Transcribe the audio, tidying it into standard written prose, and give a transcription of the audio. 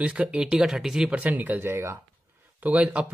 तो इसका 80 का 33% निकल जाएगा। तो गाइस।